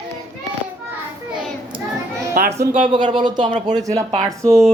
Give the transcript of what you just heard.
Person কয় প্রকার বলো তো? আমরা পড়েছিলাম পার্সন।